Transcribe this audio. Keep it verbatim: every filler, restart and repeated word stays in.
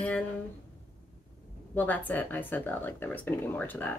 And well, that's it. I said that like there was gonna be more to that.